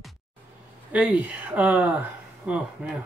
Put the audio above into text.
Hey, oh man.